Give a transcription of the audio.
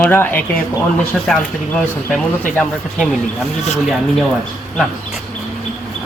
আমরা একে এক অন্যের সাথে আন্তরিকভাবে চলতে হয়। মূলত এটা আমরা একটা ফ্যামিলি। আমি যদি বলি আমি নেওয়াজ না।